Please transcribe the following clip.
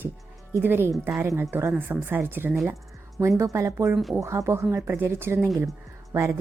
ഇതുവരെയും താരങ്ങൾ തുറന്ന് സംസാരിച്ചിരുന്നില്ല. മുൻപ് പലപ്പോഴും ഊഹാപോഹങ്ങൾ പ്രചരിച്ചിരുന്നെങ്കിലും.